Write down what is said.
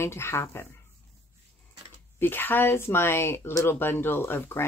To happen. Because my little bundle of